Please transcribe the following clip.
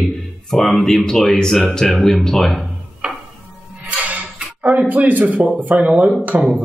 From the employees that we employ. Are you pleased with what the final outcome of